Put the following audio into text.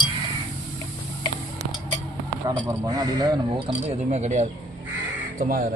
காட்ட போகிறோம் பாருங்க. அடியில் நம்ம ஊற்றுனது எதுவுமே கிடையாது, சுத்தமாக.